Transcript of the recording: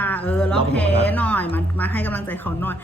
เออรอบแพ้หน่อยมาให้กำลังใจเขาหน่อย